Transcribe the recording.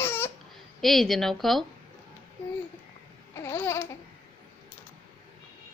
এই যে নাও, খাও।